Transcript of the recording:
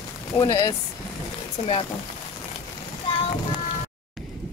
Ohne es zu merken.